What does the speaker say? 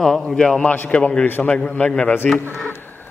Ugye a másik evangélista megnevezi.